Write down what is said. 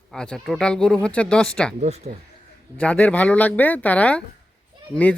আচ্ছা, টোটাল গরু হচ্ছে 10টা। 10টা। যাদের ভালো লাগবে তারা।